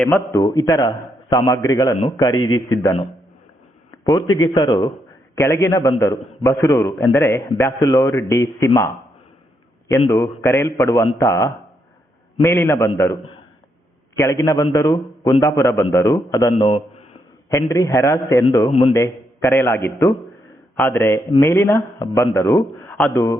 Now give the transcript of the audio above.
ಮತ್ತು ಇತರ ಸಾಮಗ್ರಿಗಳನ್ನು ಖರೀದಿಸಿದ್ದನು. ಪೋರ್ಚುಗೀಸರು ಕೆಳಗಿನ ಬಂದರು ಬಸರೂರು ಎಂದರೆ ಬ್ಯಾಸುಲೋರ್ ಡಿ ಸಿಮಾ ಎಂದು ಕರೆಯಲ್ಪಡುವಂಥ ಮೇಲಿನ ಬಂದರು, ಕೆಳಗಿನ ಬಂದರು ಕುಂದಾಪುರ ಬಂದರು, ಅದನ್ನು ಹೆನ್ರಿ ಹೆರಾಸ್ ಎಂದು ಮುಂದೆ ಕರೆಯಲಾಗಿತ್ತು. ಆದರೆ ಮೇಲಿನ ಬಂದರು ಅದು.